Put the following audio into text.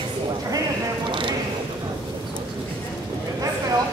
Watch your hands, man. Watch your hands. Get that belt.